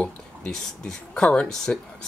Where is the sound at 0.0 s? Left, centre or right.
Centre.